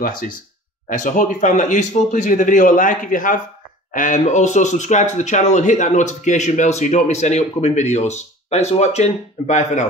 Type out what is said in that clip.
glasses. So I hope you found that useful. Please give the video a like if you have. Also subscribe to the channel and hit that notification bell so you don't miss any upcoming videos. Thanks for watching and bye for now.